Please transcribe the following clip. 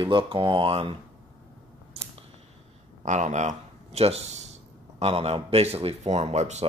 Look on, I don't know, just, I don't know, basically foreign websites.